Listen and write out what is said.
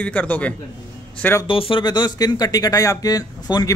भी कर दोगे? हम कर देंगे। सिर्फ 200 रुपये दो, स्किन कटी कटाई आपके फ़ोन की।